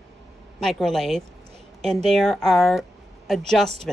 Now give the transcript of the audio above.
microlathe, and there are adjustments.